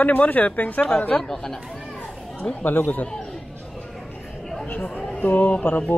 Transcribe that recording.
Ano mo na siya, ping sir, kana sir? Okay, ko kana. Eh, balog sir. Sakto para.